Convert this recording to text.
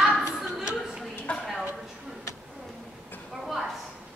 Absolutely tell the truth. Or what?